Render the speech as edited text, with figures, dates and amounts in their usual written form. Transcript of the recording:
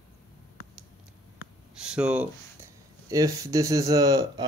So if this is a